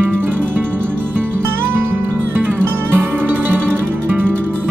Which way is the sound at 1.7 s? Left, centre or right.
Right.